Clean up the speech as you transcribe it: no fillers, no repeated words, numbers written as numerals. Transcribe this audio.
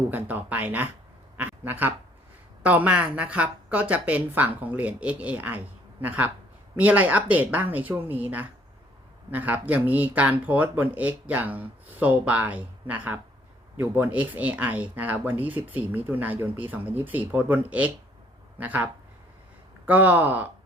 ดูกันต่อไปนะ อ่ะนะครับ ต่อมานะครับก็จะเป็นฝั่งของเหรียญ XAI นะครับ มีอะไรอัปเดตบ้างในช่วงนี้ นะครับ อย่างมีการโพสต์บน X อย่าง s o b y นะครับ อยู่บน XAI นะครับ วันที่ 14 มิถุนายน ปี 2024 โพสต์บน X นะครับ ก็